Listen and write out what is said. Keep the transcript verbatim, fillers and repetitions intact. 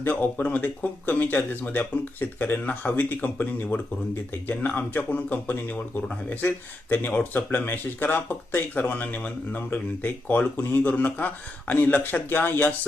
ऑफरमध्ये खूप कमी चार्जेसमध्ये आपण शेतकऱ्यांना हवी ती कंपनी निवड करून देत आहे. ज्यांना आमच्याकडून कंपनी निवड करून हवी असेल त्यांनी व्हॉट्सअपला मेसेज करा. फक्त एक सर्वांना निमन नम्र विनंती आहे, कॉल कुणीही करू नका आणि लक्षात घ्या या.